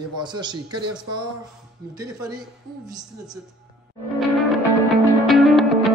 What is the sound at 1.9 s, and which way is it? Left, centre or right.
Speech, centre.